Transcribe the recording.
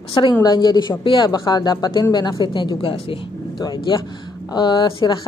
Sering belanja di Shopee ya bakal dapetin benefitnya juga sih. Itu aja. Silahkan.